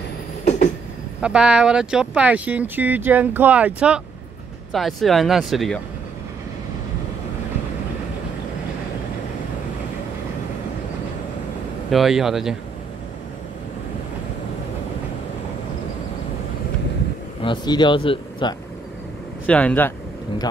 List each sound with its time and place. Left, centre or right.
1.2 s speech: centre
11.9 s speech: centre
17.4 s speech: centre
19.4 s speech: centre